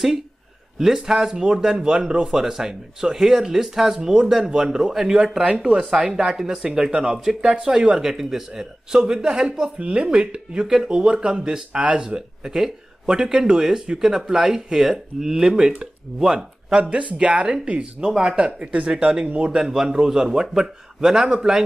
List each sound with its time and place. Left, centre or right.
0.7 s speech: centre; by 12.2 s right
12.4 s speech: centre
16.9 s speech: right
18.6 s speech: right
18.9 s speech: right
19.6 s speech: centre